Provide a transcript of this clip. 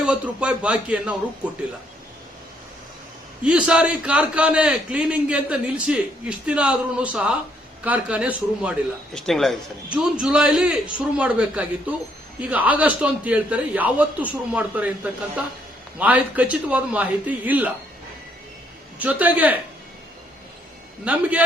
50 ರೂಪಾಯಿ ಬಾಕಿಯನ್ನು ಅವರು ಕೊಟ್ಟಿಲ್ಲ. ಈ ಸಾರಿ ಕಾರ್ಖಾನೆ ಕ್ಲೀನಿಂಗ್ ಅಂತ ನಿಲ್ಲಿಸಿ ಇಷ್ಟು ದಿನ ಆದ್ರೂ ಸಹ ಕಾರ್ಖಾನೆ ಶುರು ಮಾಡಿಲ್ಲ. ಎಷ್ಟು ತಿಂಗಳಾಗಿದೆ ಸರ್? ಜೂನ್ ಜುಲೈಲಿ ಶುರು ಮಾಡಬೇಕಾಗಿತ್ತು. ಈಗ ಆಗಸ್ಟ್ ಅಂತ ಹೇಳ್ತಾರೆ. ಯಾವತ್ತು ಶುರು ಮಾಡ್ತಾರೆ ಅಂತಕ್ಕಂಥ ಮಾಹಿತಿ, ಖಚಿತವಾದ ಮಾಹಿತಿ ಇಲ್ಲ. ಜೊತೆಗೆ ನಮಗೆ.